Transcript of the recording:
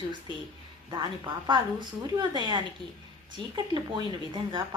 చూస్తే దాని పాపాలు సూర్యోదయానికి చీకట్లు పోయిన విధంగా.